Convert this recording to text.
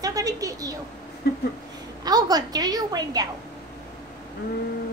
They're gonna get you. I'll go through your window.